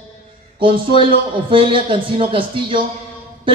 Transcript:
Consuelo Ofelia Cancino Castillo.